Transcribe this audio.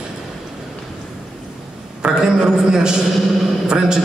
Pragniemy również wręczyć